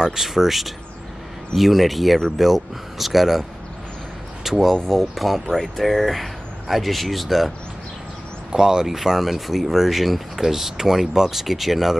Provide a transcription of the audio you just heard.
Mark's first unit he ever built. It's got a 12-volt pump right there. I just used the quality Farm and Fleet version because 20 bucks gets you another.